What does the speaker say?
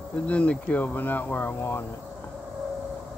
It's in the keel, but not where I want it.